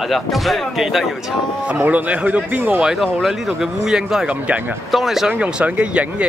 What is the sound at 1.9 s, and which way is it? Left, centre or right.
Speech, right.